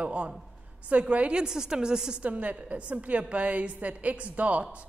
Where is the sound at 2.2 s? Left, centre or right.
Right.